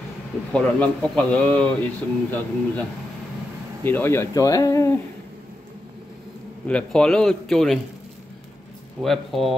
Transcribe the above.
ဖီဒီးမ့ၢ်အီၣ်ကွၢ်လၢ အံၤစမူစါစမူစါ န့ၣ်ဒီးအီၣ်ယၤကၠီ လဲၤဖီလၢကၠိန့ၣ် အဝဲဖီ